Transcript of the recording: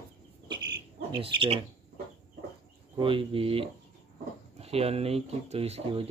इस पर कोई भी ख्याल नहीं की, तो इसकी वजह।